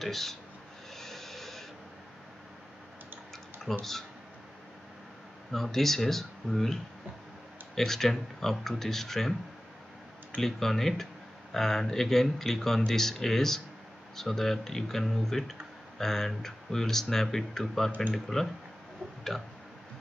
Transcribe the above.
This close. Now this is we will extend up to this frame. Click on it and again click on this edge so that you can move it, and we will snap it to perpendicular. Done.